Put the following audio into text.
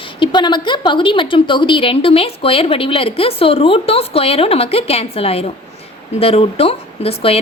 இப்போ நமக்கு பகுதி மற்றும் தொகுதி ரெண்டுமே ஸ்கொயர் வடிவில் இருக்குது. ஸோ ரூட்டும் ஸ்கொயரும் நமக்கு கேன்சல் ஆயிரும். இந்த ரூட்டும் இந்த ஸ்கொயர்.